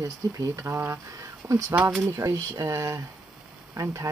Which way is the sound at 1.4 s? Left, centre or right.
Right.